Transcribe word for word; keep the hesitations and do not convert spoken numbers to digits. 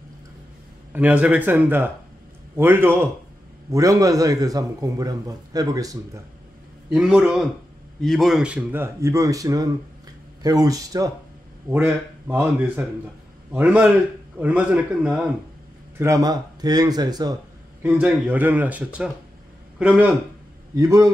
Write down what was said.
안녕하세요, 백사입니다. 오늘도 무령관상에 대해서 한번 공부를 한번 해보겠습니다. 인물은 이보영 씨입니다. 이보영 씨는 배우시죠? 올해 마흔네 살입니다. 얼마, 얼마 전에 끝난 드라마 대행사에서 굉장히 열연을 하셨죠? 그러면 이보영